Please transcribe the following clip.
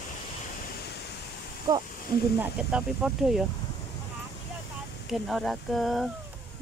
Kok nggunakake topi padha ya? Gen ora ke.